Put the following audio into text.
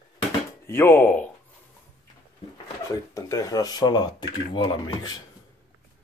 Joo. Sitten tehdään salaattikin valmiiksi.